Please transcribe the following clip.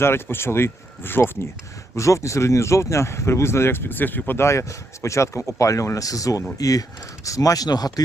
Жарить почали в жовтні. В жовтні, середині жовтня, приблизно як це співпадає з початком опалювального сезону. І смачно гатили.